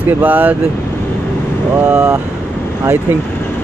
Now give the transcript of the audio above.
उसके बाद I think.